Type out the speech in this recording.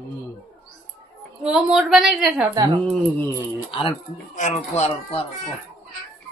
ও মোট বানাইতে। আর আর আর আর।